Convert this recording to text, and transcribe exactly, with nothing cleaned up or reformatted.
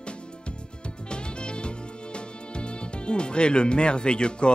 Ouvrez le merveilleux coffre.